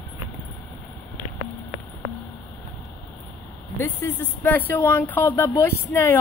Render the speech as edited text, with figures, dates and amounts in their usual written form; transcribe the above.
This is a special one called the bush snail.